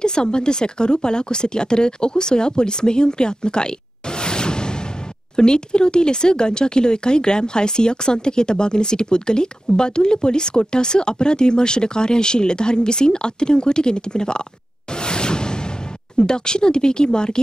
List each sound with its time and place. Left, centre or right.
0.0 s speech: left
4.2 s whoosh: left
5.3 s speech: left
15.0 s whoosh: left
16.2 s speech: left